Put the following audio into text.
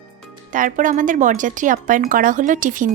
তারপর আমাদের বরযাত্রী আপ্যায়ন করা হলো টিফিন।